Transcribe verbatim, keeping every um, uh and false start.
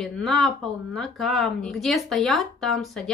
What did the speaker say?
На пол, на камни. Где стоят, там садятся.